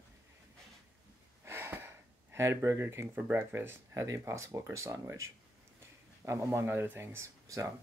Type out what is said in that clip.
Had Burger King for breakfast. Had the Impossible Croissan'wich, among other things. So.